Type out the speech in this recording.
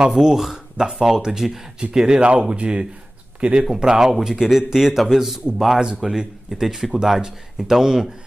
Pavor da falta, de querer algo, de querer comprar algo, de querer ter talvez o básico ali e ter dificuldade. Então,